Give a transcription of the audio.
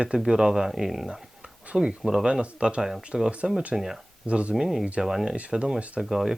Pakiety biurowe i inne. Usługi chmurowe nas otaczają, czy tego chcemy, czy nie. Zrozumienie ich działania i świadomość tego, jak